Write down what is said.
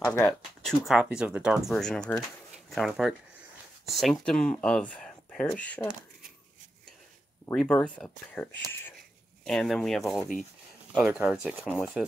I've got two copies of the dark version of her counterpart. Sanctum of Parush. Rebirth of Parish. And then we have all the other cards that come with it.